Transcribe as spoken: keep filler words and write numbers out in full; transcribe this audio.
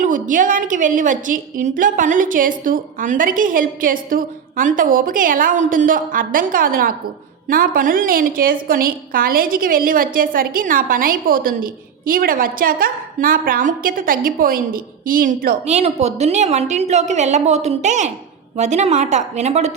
ఉద్యోగానికి వెళ్ళి వచ్చి ఇంట్లో పనులు చేస్తూ అందరికీ హెల్ప్ చేస్తూ అంత ఓపిక ఎలా ఉంటుందో అర్థం కాదు నాకు. నా పనులు నేను చేసుకొని కాలేజీకి వెళ్ళి వచ్చేసరికి నా పని అయిపోతుంది. ఈవిడ వచ్చాక నా ప్రాముఖ్యత తగ్గిపోయింది ఈ ఇంట్లో. నేను పొద్దున్నే వంటింట్లోకి వెళ్ళబోతుంటే వదిన మాట వినబడుతుంది.